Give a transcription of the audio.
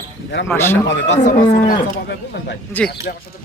এরকম পাবে, বাচ্চা পাবে, ছোট বাচ্চা পাবে, বুঝলেন ভাই? জি। আসলে আমার সাথে।